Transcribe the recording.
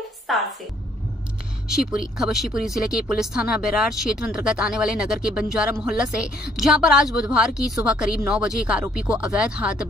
विस्तार से। शिवपुरी खबर। शिवपुरी जिले के पुलिस थाना बैराड़ क्षेत्र अंतर्गत आने वाले नगर के बंजारा मोहल्ला से, जहां पर आज बुधवार की सुबह करीब 9 बजे एक आरोपी को अवैध हाथ